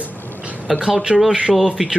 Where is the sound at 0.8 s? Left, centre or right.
Centre.